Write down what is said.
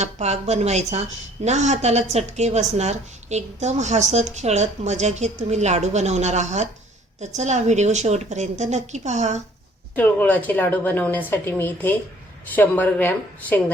पाक बनवायचा ना हाताला चटके बसणार, एकदम हसत खेळत मजा घेत तुम्ही लाडू बनवणार आहात. तर चला, व्हिडिओ शेवटपर्यंत नक्की पहा. तिळगुळाचे लाडू बनवण्यासाठी मी इथे 100 ग्रॅम शेंगदाणे.